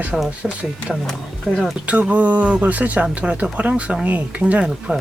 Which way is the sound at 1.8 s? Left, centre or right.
Right.